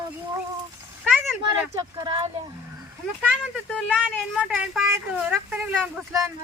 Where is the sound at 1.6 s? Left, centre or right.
Centre.